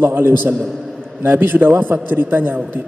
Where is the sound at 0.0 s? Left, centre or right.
Right.